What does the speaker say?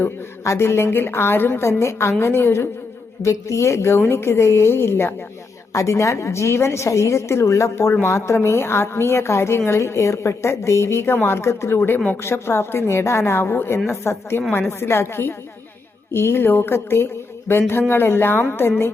അതില്ലെങ്കിൽ ആരും തന്നെ അങ്ങനെയൊരു വ്യക്തിയെ ഗൗനിക്കുകയേയില്ല. അതിനാൽ ജീവൻ ശരീരത്തിലുള്ളപ്പോൾ മാത്രമേ ആത്മീയ കാര്യങ്ങളിൽ ഏർപ്പെട്ട് ദൈവിക മാർഗത്തിലൂടെ മോക്ഷപ്രാപ്തി നേടാനാവൂ എന്ന സത്യം മനസ്സിലാക്കി ഈ ലോകത്തെ ബന്ധങ്ങളെല്ലാം തന്നെ.